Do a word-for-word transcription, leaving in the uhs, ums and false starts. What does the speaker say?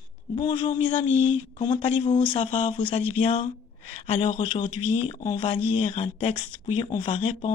Bonjour mes amis, comment allez-vous? Ça va? Vous allez bien? Alors aujourd'hui, on va lire un texte, puis on va répondre.